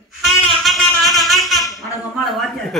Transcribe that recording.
அட உங்க அம்மால வாத்தியார்.